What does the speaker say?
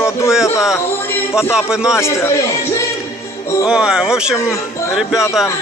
Дуэта Потап и Настя. Ой, в общем, ребята.